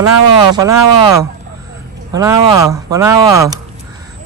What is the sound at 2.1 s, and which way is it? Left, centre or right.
Speech, centre.